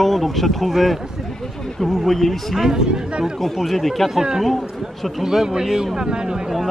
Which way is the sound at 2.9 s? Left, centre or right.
Right.